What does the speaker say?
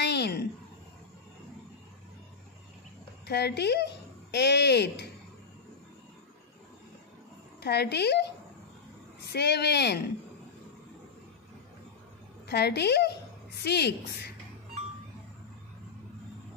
9, 38, 37, 36.